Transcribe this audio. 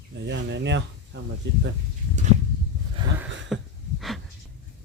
หลายอย่างหลายแนวทางบ่จิตเพิ่นเนาะ.